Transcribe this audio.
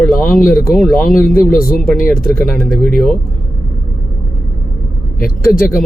லாங்கில் இருக்கும். லாங்கிலிருந்து இவ்வளோ ஜூம் பண்ணி எடுத்திருக்கேன் நான் இந்த வீடியோ. எக்கச்சக்கமான.